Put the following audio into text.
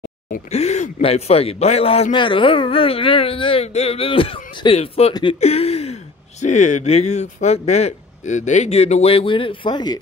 Like, fuck it. Black Lives Matter. Shit, fuck it. Shit, nigga. Fuck that. They getting away with it. Fuck it.